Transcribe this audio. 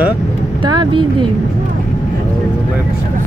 Да, building.